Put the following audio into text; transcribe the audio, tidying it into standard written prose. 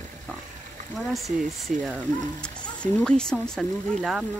Enfin, voilà, c'est nourrissant, ça nourrit l'âme.